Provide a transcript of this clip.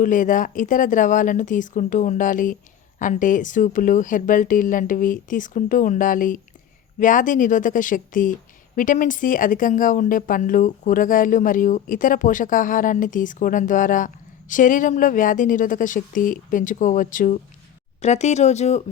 లేదా ఇతర ద్రవాలను తీసుకుంటూ ఉండాలి. అంటే సూపులు, హెర్బల్ టీ లాంటివి తీసుకుంటూ ఉండాలి. వ్యాధి నిరోధక శక్తి. విటమిన్ సి అధికంగా ఉండే పండ్లు, కూరగాయలు మరియు ఇతర పోషకాహారాన్ని తీసుకోవడం ద్వారా శరీరంలో వ్యాధి నిరోధక శక్తి పెంచుకోవచ్చు. ప్రతిరోజు.